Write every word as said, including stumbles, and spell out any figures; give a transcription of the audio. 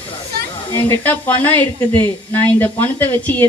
என்கிட்ட பணம் இருக்குது, நான் இந்த பணத்தை வச்சு.